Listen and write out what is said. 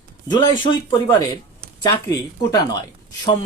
জুলাই শহীদ পরিবারের চাকরি কোটা নয়, সম্মান।